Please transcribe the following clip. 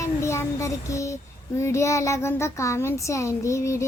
అండి అందరికీ. వీడియో ఎలాగుందో కామెంట్స్ చేయండి. వీడియో.